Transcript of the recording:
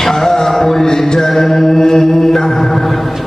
أصحاب الجنة.